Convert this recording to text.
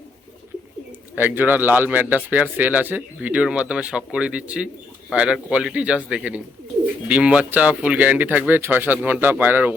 একজোড়া লাল Madras pair sell আছে, ভিডিওর মাধ্যমে শখ করে দিচ্ছি। পায়রার কোয়ালিটি জাস্ট দেখে নিন। ডিম বাচ্চা ফুল গ্যারান্টি থাকবে, 6-7 ঘন্টা পায়রার।